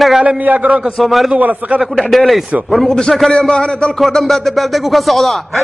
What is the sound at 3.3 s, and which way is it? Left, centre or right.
Speech, left.